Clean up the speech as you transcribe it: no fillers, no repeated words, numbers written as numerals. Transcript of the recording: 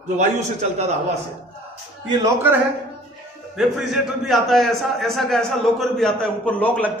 जो वायु से चलता था, हवा से। ये लॉकर है, रेफ्रिजरेटर भी आता है ऐसा, ऐसा का ऐसा लॉकर भी आता है, ऊपर लॉक लगता।